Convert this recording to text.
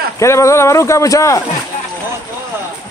¿Qué le pasó a la baruca, muchacha?